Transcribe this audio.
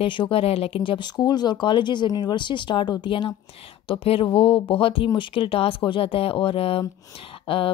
शुक्र है। लेकिन जब स्कूल्स और कॉलेजेस और यूनिवर्सिटी स्टार्ट होती है ना, तो फिर वो बहुत ही मुश्किल टास्क हो जाता है और।